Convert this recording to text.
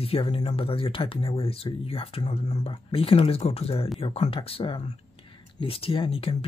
If you have any numbers as you're typing away, so you have to know the number. But you can always go to your contacts list here, and you can